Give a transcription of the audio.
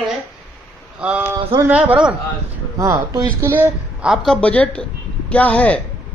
समझ में आया बराबर? हाँ, तो इसके लिए आपका बजट क्या है?